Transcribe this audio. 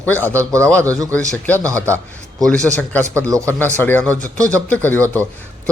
કોઈ આધાર પુરાવા રજૂ કરી શક્યા ન હતા. પોલીસે શંકાસ્પદ લોખંડના સળિયાનો જથ્થો જપ્ત કર્યો હતો.